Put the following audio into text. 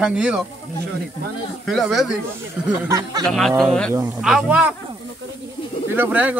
Han ido. Y la ves, digo. Agua. Y lo fresco.